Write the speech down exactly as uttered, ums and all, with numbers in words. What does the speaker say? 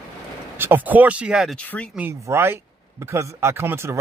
Of course, she had to treat me right because I come into the